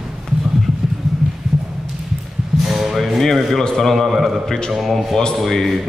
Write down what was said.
Nije mi bilo stvarno namera da pričam o mom poslu i